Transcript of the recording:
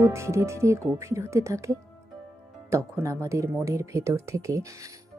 ধীরে ধীরে গভীর হতে থাকে, তখন আমাদের মনের ভেতর থেকে।